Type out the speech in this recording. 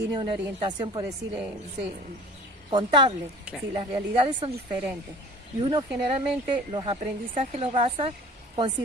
Tiene una orientación, por decir, contable. Claro. Sí, las realidades son diferentes. Y uno generalmente los aprendizajes los basa.